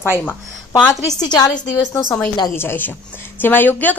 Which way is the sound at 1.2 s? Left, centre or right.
Left.